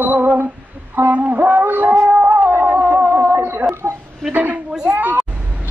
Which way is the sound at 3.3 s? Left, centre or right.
Right.